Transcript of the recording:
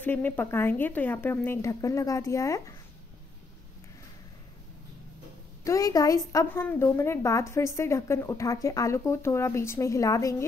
Flame में पकाएंगे। तो यहाँ पे हमने एक ढक्कन लगा दिया है। तो ये गाइस, अब हम 2 मिनट बाद फिर से ढक्कन उठा के आलू को थोड़ा बीच में हिला देंगे।